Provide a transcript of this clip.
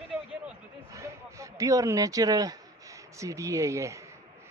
Pure natural city है ये।